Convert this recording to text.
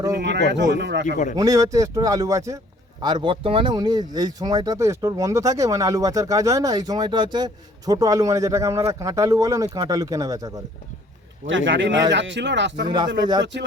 কি করেন? ঘোষ। কি করেন? উনি হচ্ছে স্টোরে আলু বাছে। আর বর্তমানে উনি এই সময়টা তো স্টোর বন্ধ থাকে, মানে আলু বাছার কাজ হয় না। এই সময়টা হচ্ছে ছোট আলু, মানে যেটাকে আপনারা কাঁটালু বলেন, ওই কাঁটালু কেনা বেচা করে। ওই গাড়ি নিয়ে যাচ্ছিল, রাস্তার মধ্যে লোড রাস্তায় যাচ্ছিল। করছিল।